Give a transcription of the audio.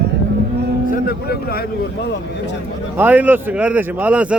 Sen de güle güle hayırlı gör. Mal alıyor hemşerim. Hayırlı olsun kardeşim. Alan.